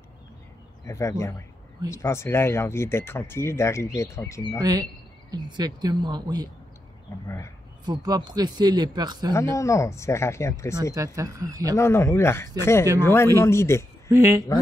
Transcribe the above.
Elle va bien, oui. Oui. Je pense que là, elle a envie d'être tranquille, d'arriver tranquillement. Oui, exactement, oui. Voilà. Faut pas presser les personnes. Ah non, non, ça sert à rien de presser. Non, ça sert à rien. Ah non, non, oula, très loin de mon idée. Oui.